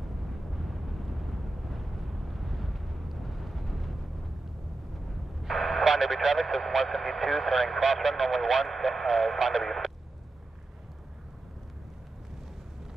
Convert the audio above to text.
Find W traffic, Cessna 172, turning cross run, runway 1, find W.